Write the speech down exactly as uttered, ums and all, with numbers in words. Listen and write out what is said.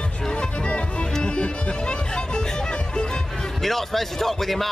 You're not supposed to talk with your mouth.